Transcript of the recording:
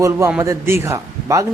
বলবো আমাদের দীঘা। বাগনান।